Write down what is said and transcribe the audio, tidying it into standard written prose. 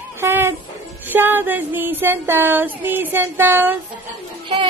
Head, shoulders, knees and toes, knees and toes. Head.